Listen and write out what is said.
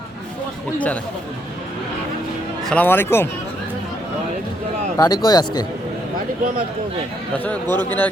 ইচ্ছা না। সালাম আলাইকুম। পাড়ি কই আজকে? দর্শক, গরু কেনার।